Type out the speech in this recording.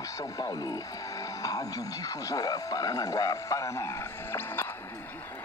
São Paulo. Rádio Difusora Paranaguá, Paraná.